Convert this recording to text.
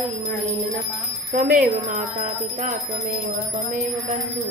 मणेन त्वमेव माता पिता त्वमेव त्वमेव बन्धु.